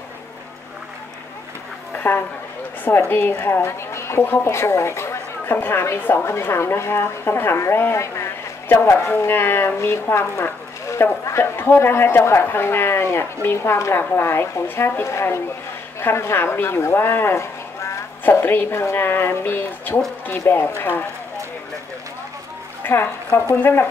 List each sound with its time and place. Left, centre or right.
2.8 s a woman's voice: left
22.8 s a woman's voice: left